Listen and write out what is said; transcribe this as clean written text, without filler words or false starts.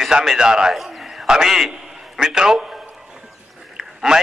दिशा में जा रहा है। अभी मित्रों, मैं।